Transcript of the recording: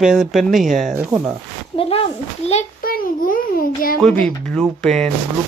Pen नहीं है, देखो ना। मेरा ब्लैक पेन गुम हो गया। कोई भी ब्लू पेन।